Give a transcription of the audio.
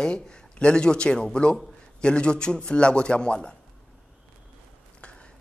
ለልጆቼ ነው ብሎ የልጆቹን ፍላጎት ያሟላል።